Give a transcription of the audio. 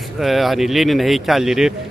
Hani Lenin heykelleri.